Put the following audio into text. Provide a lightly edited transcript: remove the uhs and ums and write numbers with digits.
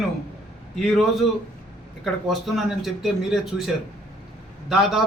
ఈరోజు ఇక్కడికి వస్తున్నానని చెప్తే మీరే చూశారు. దాదాపు.